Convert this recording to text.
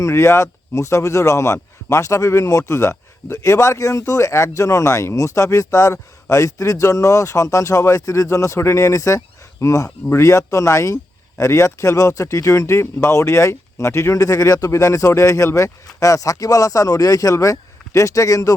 রিয়াদ, মুস্তাফিজুর রহমান, মাশরাফি বিন মর্তুজা। তো এবার কিন্তু একজনও নাই। মুস্তাফিজ তার স্ত্রীর জন্য, সন্তান সহ স্ত্রীর জন্য ছুটি নিয়ে নিছে। রিয়াদ তো নাই। রিয়াদ খেলবে হচ্ছে টি-20 বা ওডিআই। টি-20 থেকে রিয়াদ তো বিদায় নিছে, ওডিআই খেলবে। হ্যাঁ, সাকিব আল হাসান ওডিআই খেলবে। টেস্টে কিন্তু।